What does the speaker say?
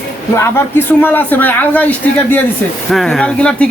আবার কিছু মাল আছে ভাই আলগা স্টিকার দিয়ে দিছে, এই মালগুলা ঠিক।